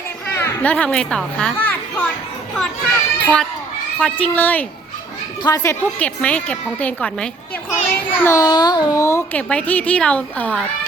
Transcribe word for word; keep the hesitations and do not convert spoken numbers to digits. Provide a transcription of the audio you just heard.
แล้วทำไงต่อคะ ถอดถอดถอดผ้า ถอดถอดจริงเลย ถอดเสร็จปุ๊บเก็บไหมเก็บของตัวเองก่อนไหม เก็บของเอง เหรอโอ้เก็บไว้ที่ที่เราเอ่อ